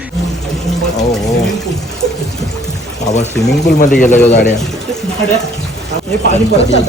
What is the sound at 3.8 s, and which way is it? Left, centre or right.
Speech, left.